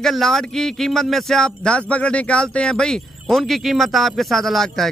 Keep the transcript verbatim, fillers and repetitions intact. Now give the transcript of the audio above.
अगर लाट की कीमत में से आप दस बकरे निकालते हैं भाई, उनकी कीमत आपके साथ अलग।